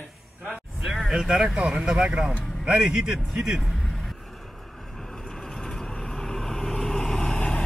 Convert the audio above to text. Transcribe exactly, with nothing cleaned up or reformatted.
El director in the background. Very heated, heated.